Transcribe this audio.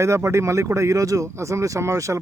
వాయిదా పడి మళ్ళీ కూడా ఈరోజు అసెంబ్లీ సమావేశాలు.